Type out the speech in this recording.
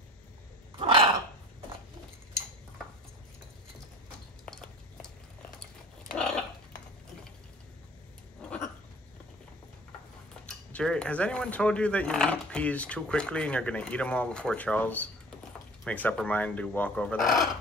Jerry, has anyone told you that you eat peas too quickly and you're going to eat them all before Charles makes up her mind to walk over there?